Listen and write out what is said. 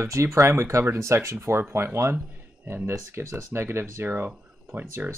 Of g prime we covered in section 4.1, and this gives us negative 0.0.